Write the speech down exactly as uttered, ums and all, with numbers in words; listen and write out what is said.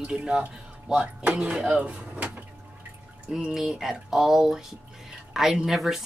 He would not want any of me at all. He, I've never seen.